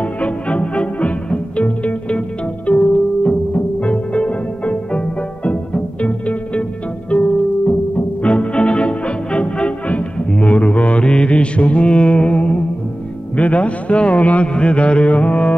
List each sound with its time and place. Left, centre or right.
0.0 s music: left
13.4 s a man's voice: left